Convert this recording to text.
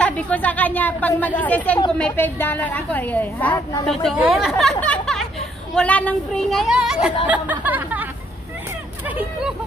Sabi ko sa kanya, pag mag-isesend ko may $5 ako. Ay, ha? Totoo? Wala nang free ngayon. Ay, ko.